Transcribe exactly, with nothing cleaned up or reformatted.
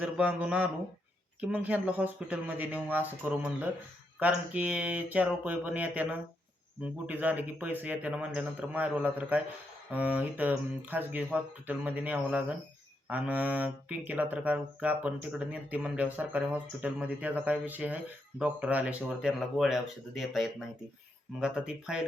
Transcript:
जर बांधून आलो की मग ह्यांना हॉस्पिटलमध्ये नेऊ असं करू म्हणलं, कारण की चार रुपये पण येत्यानं, गुटी झाले की पैसे येत्यानं म्हणल्यानंतर मायरोला तर काय अं, इथं खाजगी हॉस्पिटलमध्ये न्यावं लागन आणि पिंकीला तर काय का आपण तिकडं नेलते म्हणल्यावर सरकारी हॉस्पिटलमध्ये त्याचा काय विषय आहे, डॉक्टर आल्याशिवाय त्यांना गोळ्या औषधं देता येत नाही ती. मग आता ती फाईल.